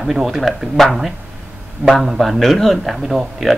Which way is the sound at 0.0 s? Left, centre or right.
Centre.